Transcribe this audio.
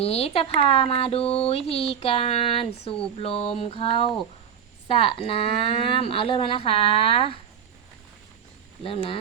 นี้จะพามาดูวิธีการสูบลมเข้า สระน้ำเอาเริ่มแล้วนะคะ เริ่มนะ